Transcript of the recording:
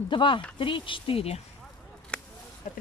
2, 3, 4.